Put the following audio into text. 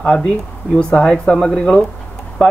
ಆದಿ ಇವು ಸಹಾಯಕ ಸಾಮಗ್ರಿಗಳು.